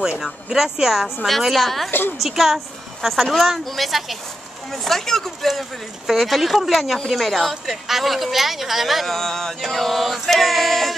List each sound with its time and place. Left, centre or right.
0.0 s speech: centre
1.4 s a woman's voice: centre
1.9 s a woman's voice: left
2.2 s a woman's voice: centre
9.1 s a woman's voice: centre